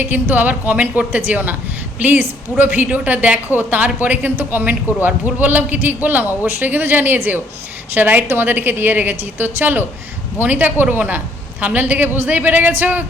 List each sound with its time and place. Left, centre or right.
0.0 s a woman's voice: right